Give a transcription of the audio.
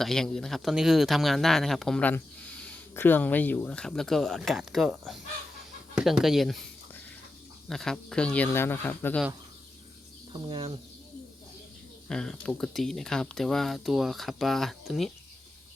อย่างอื่นนะครับ ตอนนี้คือทำงานได้นะครับ ผม run เครื่องไว้อยู่นะครับ แล้วก็อากาศก็ เครื่องก็เย็น นะครับ เครื่องเย็นแล้วนะครับ แล้วก็ ทำงาน ปกตินะครับ แต่ว่าตัว capa ตัวนี้